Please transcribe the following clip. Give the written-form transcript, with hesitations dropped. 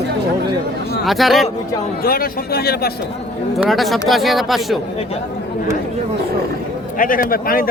আচ্ছা, রেট? জোড়াটা 87,500। জোড়াটা 87,500। এই দেখেন ভাই, পানি।